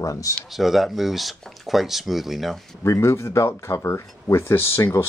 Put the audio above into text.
Runs. So that moves quite smoothly now. Remove the belt cover with this single